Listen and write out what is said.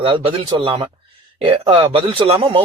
அதாவது பதில் சொல்லாம.